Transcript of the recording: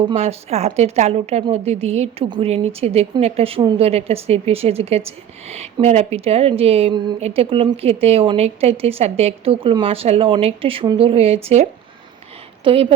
মাছ হাতের তালুটার মধ্যে দিয়ে একটু ঘুরিয়ে নিচ্ছি। দেখুন একটা সুন্দর একটা শেপ এসে গেছে মেরা পিঠার। যে এটা করলাম খেতে অনেকটাই টেস্ট, আর দেখতেও মাশাআল্লাহ অনেকটা সুন্দর হয়েছে। তো এবার।